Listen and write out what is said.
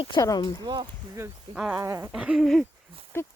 처럼. 누워, 물려줄게. 아.